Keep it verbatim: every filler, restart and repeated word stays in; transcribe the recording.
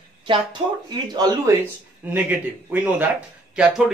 Cathode is always negative. We know that cathode.